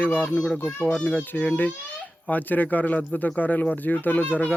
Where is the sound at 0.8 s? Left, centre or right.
Centre.